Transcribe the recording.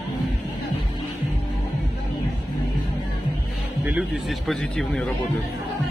И люди здесь позитивные работают.